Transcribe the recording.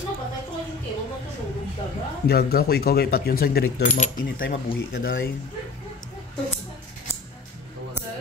Napatay ko yung tiro, matulog daga. Gaga ko ikaw gay patyon sa director mo anytime mabuhi ka dai.